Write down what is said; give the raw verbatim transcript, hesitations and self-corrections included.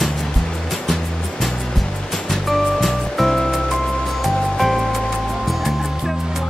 (no speech)